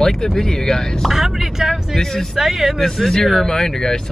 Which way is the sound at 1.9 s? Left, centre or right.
Centre.